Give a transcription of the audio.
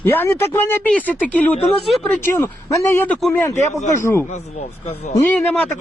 Я не так, мене бісять такі люди. Назви причину. У мене є документи, я покажу. Назвав, сказав. Ні, нема такого.